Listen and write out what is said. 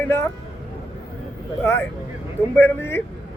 98.